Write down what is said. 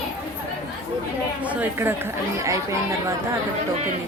So ఇక్కడ అయిపోయిన తర్వాత అక్కడ టోకెన్.